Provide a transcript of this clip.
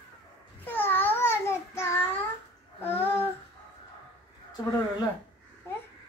ഇഷ്ടപ്പെട്ടല്ലേ?